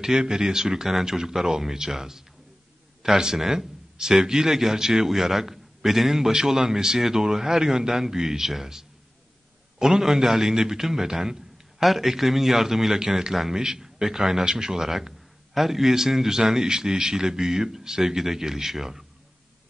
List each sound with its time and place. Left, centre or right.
0.0 s a man's voice: centre